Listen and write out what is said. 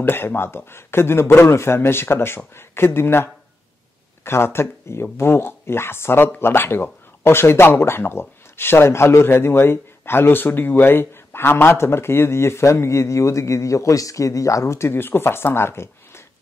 Dhex imaado, kadibna problem faham meesha ka dhasho, kadibna kala tag iyo buuq iyo xasarad la dhex dhigo oo shaydaan lagu dhex noqdo. Shalay maxaa loo raadin waayey? Maxaa loo soo dhigi waayey? Maxaa maanta marka iyadii iyo faamigeedii iyo wadageedii iyo qoyskeedii iyo caruurteedii isku farxsan la arkay?